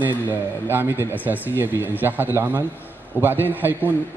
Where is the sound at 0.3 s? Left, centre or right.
Right.